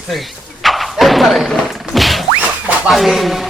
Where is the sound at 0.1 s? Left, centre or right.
Centre.